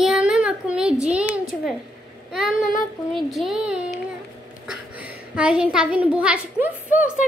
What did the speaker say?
E a mesma comidinha, deixa eu ver. É a mesma comidinha. A gente tá vindo borracha com força.